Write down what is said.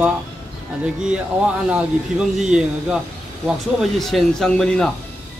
ꯑꯗꯒꯤ ꯑꯋꯥ ꯑꯅꯥꯒꯤ ꯐꯤꯕꯝꯁꯤ ꯌꯦꯡꯉꯒ ꯋꯥꯛꯁꯣꯞ ꯍꯥꯏꯁꯦ ꯁꯦꯟ ꯆꯪꯕꯅꯤꯅ꯫